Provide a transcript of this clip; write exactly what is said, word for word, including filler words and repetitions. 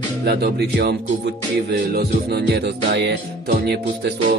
Dla dobrych ziomków uczciwy, los równo nie rozdaje, to nie puste słowa.